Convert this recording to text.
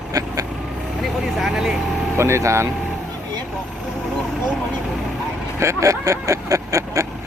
อันนี้คนอีสานนะลี่ คนอีสาน GPS บอกโค้งมานี่ผมตาย